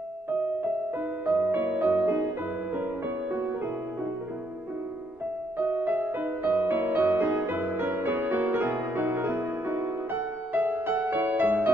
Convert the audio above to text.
(no speech)